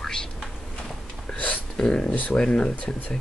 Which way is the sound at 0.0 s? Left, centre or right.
Centre.